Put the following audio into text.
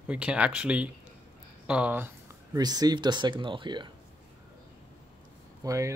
We can actually receive the signal here. Wait